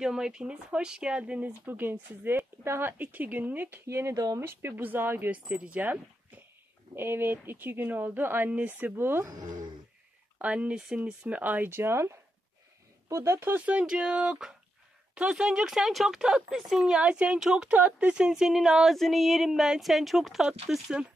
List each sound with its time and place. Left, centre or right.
0.0 s speech: centre
1.7 s speech: right
10.4 s speech: centre; by 13.4 s right
13.4 s speech: centre
17.6 s speech: centre